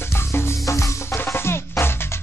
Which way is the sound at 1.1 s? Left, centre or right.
Left.